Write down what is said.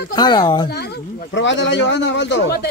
Ah, Probate la Joana, Baldo.